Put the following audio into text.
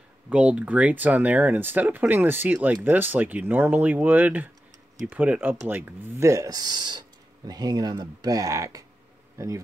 Gold grates on there, and instead of putting the seat like this, like you normally would, you put it up like this and hang it on the back, and you've